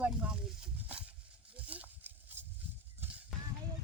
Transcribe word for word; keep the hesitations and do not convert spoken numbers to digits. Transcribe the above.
বাড়ি মা বলছি। দেখি।